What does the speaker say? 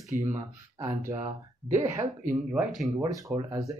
Scheme, and they help in writing what is called as the